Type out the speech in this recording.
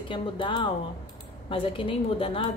Quer mudar, ó. Mas aqui nem muda nada.